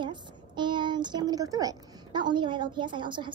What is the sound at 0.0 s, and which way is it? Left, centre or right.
Speech, centre.